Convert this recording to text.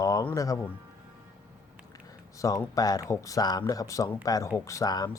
2นะครับผม2863นะครับ2863